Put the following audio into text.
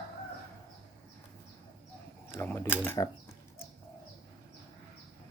ลองมาดูนะครับ